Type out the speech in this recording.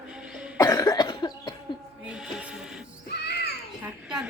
এই 7টা।